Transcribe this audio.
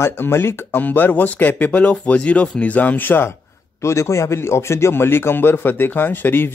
Malik Ambar was capable of wazir of Nizam Shah. तो देखो यहाँ पे ऑप्शन दिया मलिक अंबर, फतेह खान, शरीफ।